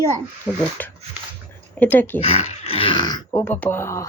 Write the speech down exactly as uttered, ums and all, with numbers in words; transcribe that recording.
Good. এটা কি? ও বাবা।